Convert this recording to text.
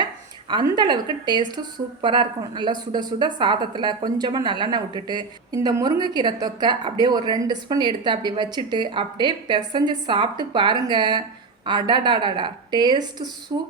அந்த அளவுக்கு டேஸ்ட்டு சூப்பராக இருக்கும். நல்லா சுட சுட சாதத்தில் கொஞ்சமாக நல்லெண்ணெய் விட்டுட்டு இந்த முருங்கைக்கீரை தொக்கை அப்படியே ஒரு 2 ஸ்பூன் எடுத்து அப்படி வச்சுட்டு அப்படியே பிசைஞ்சு சாப்பிட்டு பாருங்கள். அடடாடாடா, டேஸ்ட்டு.